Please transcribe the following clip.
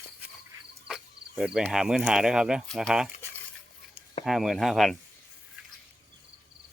เปิดไป55,000ได้ครับนะราคา55,000